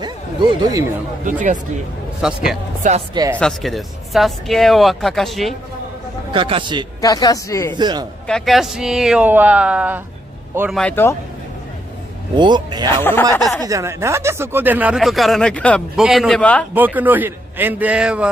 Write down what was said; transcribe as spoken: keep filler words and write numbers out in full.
え、どうどういう意味なの？どっちが好き？サスケ。サスケ。サスケです。サスケはカカシ。カカシ。カカシ。カカシはオールマイト。お、いや、オールマイト好きじゃない。なんでそこでナルトからなんか僕のエンデバー。僕のエンデバ。